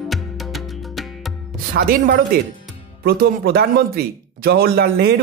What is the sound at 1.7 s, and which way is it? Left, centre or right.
Speech, right.